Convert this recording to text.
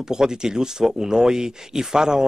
Pohoditi ljudstvo u noji i faraon.